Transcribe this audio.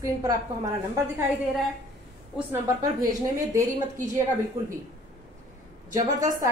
Screen पर आपको हमारा नंबर दिखाई दे रहा है, उस नंबर पर भेजने में देरी मत कीजिएगा बिल्कुल भी। जबरदस्त।